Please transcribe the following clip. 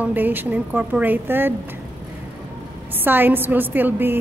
Foundation Incorporated. Signs will still be